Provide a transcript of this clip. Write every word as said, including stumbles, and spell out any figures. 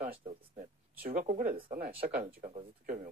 関してはですね、中学校ぐらいですかね、社会の時間からずっと興味を。